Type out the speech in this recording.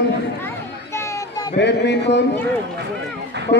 Badminton.